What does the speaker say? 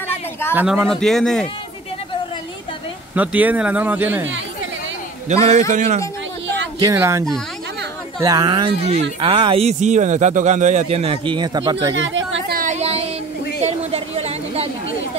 La Norma no tiene. Sí tiene, pero realita, ¿ve? No tiene, la Norma no tiene. Yo no le he visto ni una. ¿Tiene la Angie? La Angie. Ah, ahí sí, donde está tocando ella tiene aquí, en esta parte de aquí. La vez pasada allá en Termos de Río, la gente estaba.